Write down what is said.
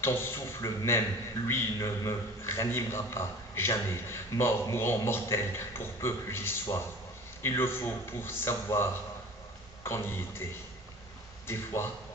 Ton souffle même, lui, ne me ranimera pas, jamais. Mort, mourant, mortel, pour peu que j'y sois. Il le faut pour savoir qu'on y était. Des fois,